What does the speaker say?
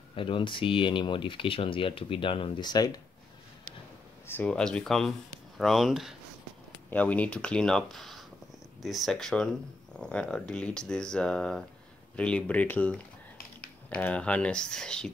I don't see any modifications yet to be done on this side. So as we come round, yeah, we need to clean up this section, delete this really brittle harness sheet.